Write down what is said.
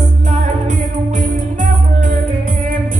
Like it will never end.